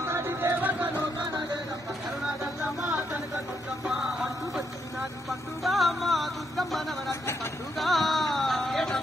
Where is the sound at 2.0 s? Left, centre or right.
Centre.